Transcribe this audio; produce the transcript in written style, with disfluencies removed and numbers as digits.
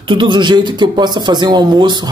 Tudo de um jeito que eu possa fazer um almoço.